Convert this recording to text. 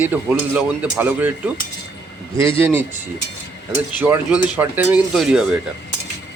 একটু হলুদ লবণ দিয়ে ভালো করে একটু ভেজে নিচ্ছি। একদম চটজলদি শর্ট টাইমে কিন্তু তৈরি হবে এটা।